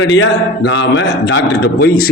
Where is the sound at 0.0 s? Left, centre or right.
Left.